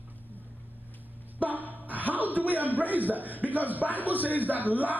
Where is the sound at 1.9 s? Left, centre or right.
Right.